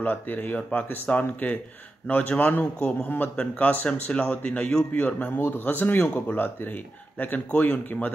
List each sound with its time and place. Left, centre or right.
0.0 s speech: left
5.0 s speech: left